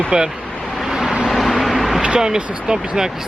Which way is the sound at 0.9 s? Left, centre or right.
Right.